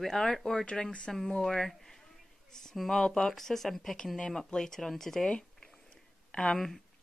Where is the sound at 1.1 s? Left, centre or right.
Centre.